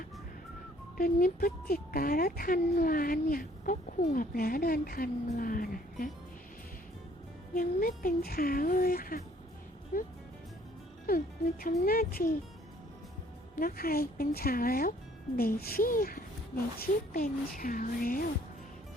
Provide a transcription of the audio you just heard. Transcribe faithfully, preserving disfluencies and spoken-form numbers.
ตอนนี้พฤศจิกาแล้วธันวาเนี่ย ก็ขวบแล้วเดือนธันวานะฮะ ยังไม่เป็นเช้าเลยค่ะ อืม อืมมันทำหน้าที่ แล้วใครเป็นเช้าแล้ว เดชี่ค่ะ เดชี่เป็นเช้าแล้ว